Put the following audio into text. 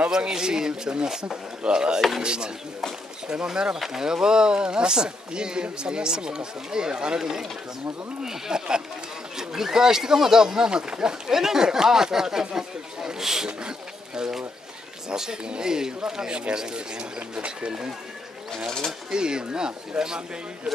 Haber iyisin? İyiyim, sen nasılsın? Vallahi iyi işte. Süleyman merhaba. Merhaba, nasılsın? İyiyim, gülüm. Sen nasılsın bakalım? İyiyim. Tanıdın değil mi? Tanımaz olur mu? Bir açtık ama daha bulamadık ya. Öyle mi? Aa, tamam. Merhaba. Nasılsın? İyiyim. Hoş geldin. Sen de hoş geldin. Merhaba. İyiyim, ne yapayım? Süleyman Bey iyidir.